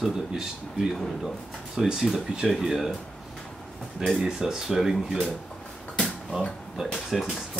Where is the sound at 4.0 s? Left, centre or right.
Centre.